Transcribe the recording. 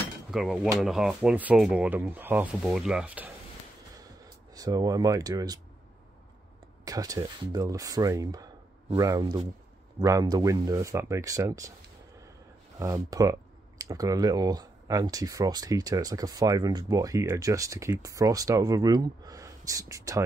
I've got about one and a half, one full board and half a board left. So what I might do is cut it and build a frame round the window, if that makes sense. I've got a little anti-frost heater. It's like a 500 watt heater just to keep frost out of a room. It's tiny.